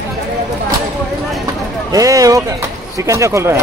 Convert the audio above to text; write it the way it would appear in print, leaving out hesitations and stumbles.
ए वो शिकंजा खोल रहा है।